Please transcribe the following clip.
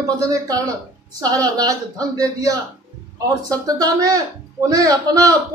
बंधने के कारण सारा राज धन दे दिया और सत्यता में उन्हें अपना।